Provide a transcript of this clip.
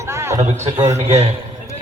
ನನ್ನ ವೀಕ್ಷಕರಿಗೆ.